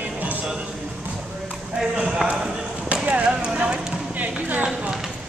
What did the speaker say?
Hey, look, guys. Yeah, I don't know. Yeah, he's our boss.